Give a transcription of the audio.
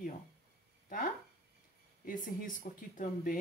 Ó, tá? Esse risco aqui também.